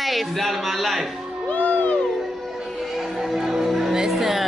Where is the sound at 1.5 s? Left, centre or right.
Left.